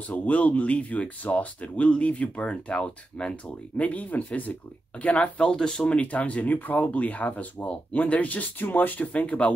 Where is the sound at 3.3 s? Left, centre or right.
Left.